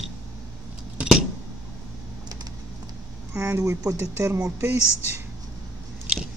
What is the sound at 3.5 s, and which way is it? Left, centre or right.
Speech, right.